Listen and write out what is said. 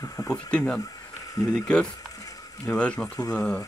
En profiter, merde. Il y avait des keufs. Et voilà, je me retrouve.